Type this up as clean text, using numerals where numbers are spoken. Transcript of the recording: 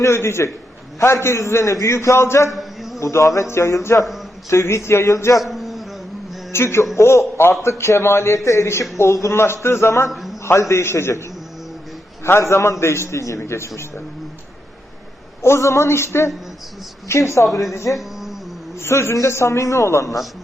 Ödeyecek. Herkes üzerine bir yük alacak. Bu davet yayılacak. Tevhid yayılacak. Çünkü o artık kemaliyete erişip olgunlaştığı zaman hal değişecek. Her zaman değiştiği gibi geçmişte. O zaman işte kim sabredecek? Sözünde samimi olanlar.